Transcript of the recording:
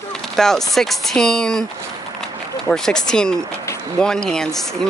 About 16 or 16 one hands. You